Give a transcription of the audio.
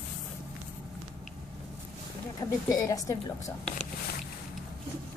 Jag kan bita i era stövel också.